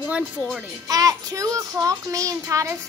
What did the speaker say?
1:40. At 2 o'clock, me and Titus